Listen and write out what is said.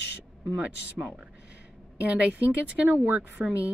Much smaller. And I think it's going to work for me.